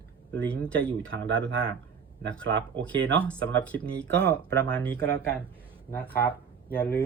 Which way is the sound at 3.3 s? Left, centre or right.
Centre.